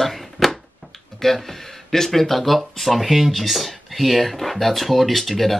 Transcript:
Okay, this printer got some hinges here that hold this together.